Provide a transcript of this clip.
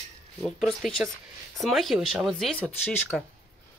Вот просто ты сейчас смахиваешь, а вот здесь вот шишка.